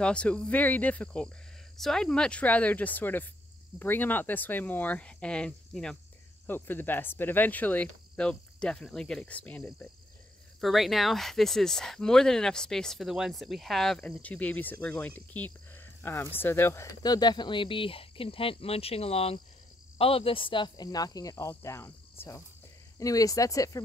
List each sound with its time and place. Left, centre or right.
0.0 s speech: centre
1.8 s speech: centre
6.4 s speech: left
10.6 s speech: centre
14.0 s speech: centre; by 16.9 s left
17.0 s speech: left
20.3 s speech: left
22.9 s speech: left